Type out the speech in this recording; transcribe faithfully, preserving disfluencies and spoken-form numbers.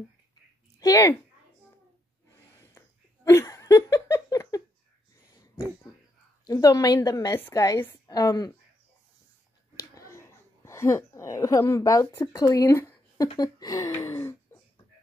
Here. Don't mind the mess, guys. Um, I'm about to clean.